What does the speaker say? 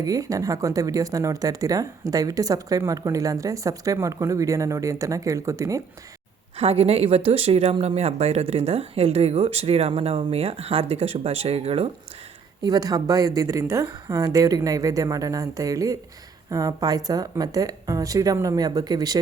ನಾನು ಹಾಕುವಂಥ ವೀಡಿಯೋಸ್ನ ನೋಡ್ತಾ ಇರ್ತೀರಾ. ದಯವಿಟ್ಟು ಸಬ್ಸ್ಕ್ರೈಬ್ ಮಾಡ್ಕೊಂಡಿಲ್ಲ ಅಂದರೆ ಸಬ್ಸ್ಕ್ರೈಬ್ ಮಾಡಿಕೊಂಡು ವೀಡಿಯೋನ ನೋಡಿ ಅಂತ ನಾನು ಕೇಳ್ಕೊತೀನಿ. ಹಾಗೆಯೇ ಇವತ್ತು ಶ್ರೀರಾಮನವಮಿ ಹಬ್ಬ ಇರೋದ್ರಿಂದ ಎಲ್ರಿಗೂ ಶ್ರೀರಾಮನವಮಿಯ ಹಾರ್ದಿಕ ಶುಭಾಶಯಗಳು. ಇವತ್ತು ಹಬ್ಬ ಇದ್ದಿದ್ದರಿಂದ ದೇವ್ರಿಗೆ ನೈವೇದ್ಯ ಮಾಡೋಣ ಅಂತ ಹೇಳಿ ಪಾಯಸ ಮತ್ತು ಶ್ರೀರಾಮನವಮಿ ಹಬ್ಬಕ್ಕೆ ವಿಶೇಷ.